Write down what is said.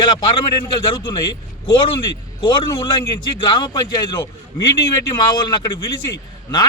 ఇలా పార్లమెంట్ ఎన్నికలు జరుగుతున్నాయి, కోడ్ ఉంది. కోడ్ను ఉల్లంఘించి గ్రామ పంచాయతీలో మీటింగ్ పెట్టి మా వాళ్ళని అక్కడ పిలిచి.